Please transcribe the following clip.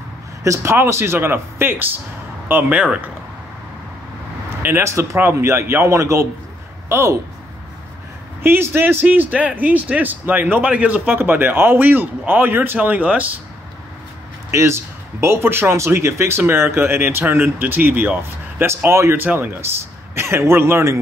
His policies are going to fix America. And that's the problem. Like, y'all want to go, oh, he's this, he's that, he's this. Like, nobody gives a fuck about that. All you're telling us is vote for Trump so he can fix America and then turn the TV off. That's all you're telling us. And we're learning.